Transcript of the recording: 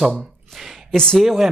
Esse erro é